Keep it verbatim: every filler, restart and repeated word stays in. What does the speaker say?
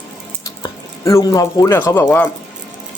ลุงทอพูเนี่ยเขาบอกว่า